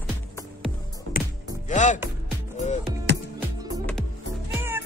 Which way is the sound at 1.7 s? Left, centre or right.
Left.